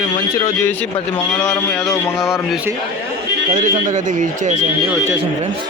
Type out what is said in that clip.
మంచి రోజు చూసి ప్రతి మంగళవారం ఏదో మంగళవారం చూసి కదిరి సంతకైతే విచ్చేసేయండి, వచ్చేసింది ఫ్రెండ్స్.